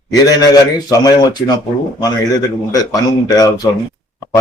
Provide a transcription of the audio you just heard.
ఏదైనా కానీ సమయం వచ్చినప్పుడు మనం ఏదైతే ఉంటే పని ఉంటే అవసరం.